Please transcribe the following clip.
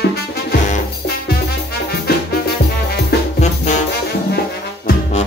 (no speech)